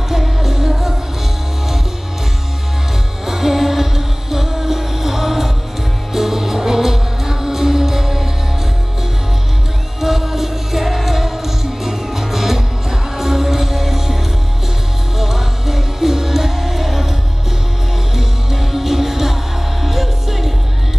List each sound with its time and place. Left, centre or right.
0.2 s music: centre
3.3 s music: centre
9.9 s music: centre
15.1 s music: centre
18.1 s music: centre